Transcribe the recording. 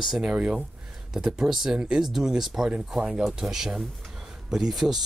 Scenario that the person is doing his part in crying out to Hashem, but he feels